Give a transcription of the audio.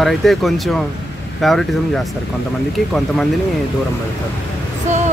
అయితే కొంచెం ఫేవరెటిజం చేస్తారు కొంతమందికి, కొంతమందిని దూరం పెడతారు. సో.